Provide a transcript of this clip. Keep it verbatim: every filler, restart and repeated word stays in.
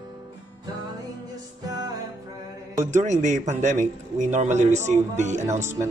Darling, just dive right in. During the pandemic, we normally receive the announcement.